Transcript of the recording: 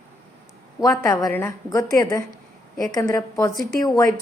ವಾತಾವರಣ ಗೊತ್ತೇ ಅದ, ಯಾಕಂದ್ರೆ ಪಾಸಿಟಿವ್ ವೈಬ್ಸ್.